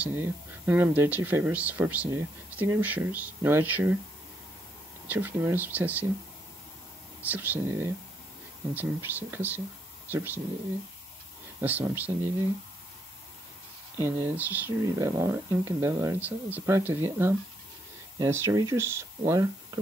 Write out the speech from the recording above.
1 gram dietary fibers, 4% DDU, 50 gram sugars, no added sugar, 250 milligrams potassium, 6% DDU, and 10% calcium, 0% DDU, less than 1% DDU. And it's distributed by Walmart Inc. and Bell Arkansas. It's a product of Vietnam. And it's strawberry juice, water.